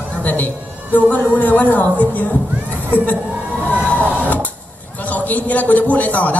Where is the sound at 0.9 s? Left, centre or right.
Left.